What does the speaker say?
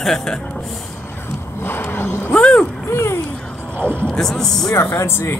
Woo! This is... We are fancy.